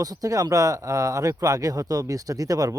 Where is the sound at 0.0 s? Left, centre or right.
Right.